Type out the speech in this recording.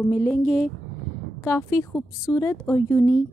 मिलेंगे। काफ़ी खूबसूरत और यूनिक।